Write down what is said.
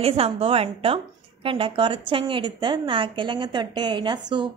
സംഭവമാണ് കേട്ടോ. കണ്ട, കുറച്ചങ്ങ് എടുത്ത് നാക്കിലങ്ങ് തൊട്ട് കഴിഞ്ഞാൽ.